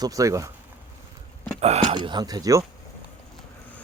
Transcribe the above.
수 없어 이거. 아, 이 상태지요?